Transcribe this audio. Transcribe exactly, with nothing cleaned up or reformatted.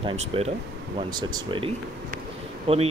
Times better once it's ready. Let me.